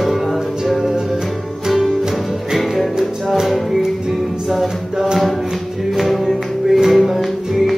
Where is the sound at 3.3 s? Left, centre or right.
Centre.